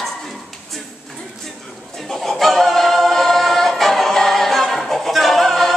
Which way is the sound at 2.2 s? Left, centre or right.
Centre.